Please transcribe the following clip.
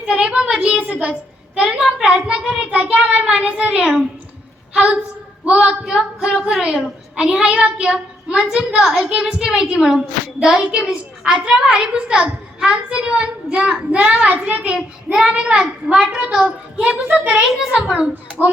करे पण बदली सकच. कारण हम प्रार्थना करायचा की हमार मानेसर रेणू. हाऊच वो वाक्य खरोखर येलो आणि हाई वाक्य मनसून the alchemist माहिती म्हणून. The alchemist आत्रा भारी पुस्तक. हमसे निवन जना वाचले ते जर आम्ही वाटतो की हे पुस्तक करायच न संपणू.